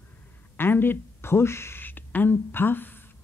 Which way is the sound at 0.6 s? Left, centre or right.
Left.